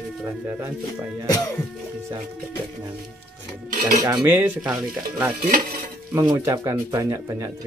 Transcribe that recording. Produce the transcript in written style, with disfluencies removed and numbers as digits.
Kelancaran supaya bisa bekerja dengan baik. Dan kami sekali lagi mengucapkan banyak-banyak.